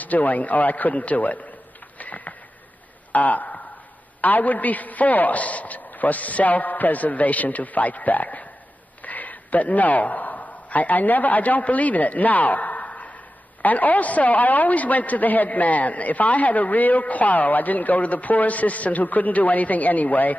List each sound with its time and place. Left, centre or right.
0.0 s a man's voice: left
2.0 s a sound: left
4.2 s a man's voice: left